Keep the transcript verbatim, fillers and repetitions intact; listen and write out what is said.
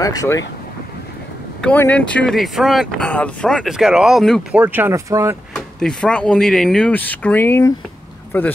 Actually, going into the front, uh, the front has got an all new porch on the front. The front will need a new screen for the